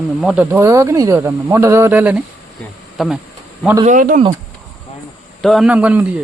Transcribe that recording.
મોટો ધોયો કે નહીં ધોયો? તમે મોટો ધોયો તો એટલે નહીં, તમે મોટો ધોયો તો ને તો એમને એમ ગરમી થઈ જાય.